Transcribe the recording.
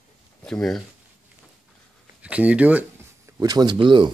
Come here. Can you do it? Which one's blue?